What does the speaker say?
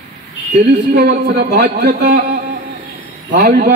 తెలుసుకోవాల్సిన బాధ్యత భావి.